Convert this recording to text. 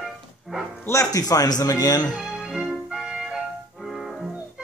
Lefty finds them again.